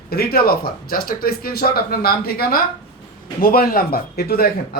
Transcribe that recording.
Retail offer. Just একটা screenshot, আপনার নাম, ঠিকানা, মোবাইল নাম্বার একটু দেখেন।